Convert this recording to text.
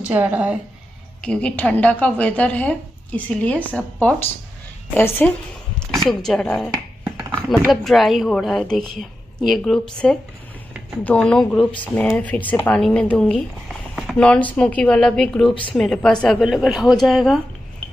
जा रहा है क्योंकि ठंडा का वेदर है, इसलिए सब पॉट्स ऐसे सूख जा रहा है, मतलब ड्राई हो रहा है। देखिए ये ग्रुप्स है, दोनों ग्रुप्स मैं फिर से पानी में दूंगी। नॉन स्मोकी वाला भी ग्रुप्स मेरे पास अवेलेबल हो जाएगा।